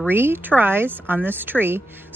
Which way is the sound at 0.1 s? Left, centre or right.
Centre.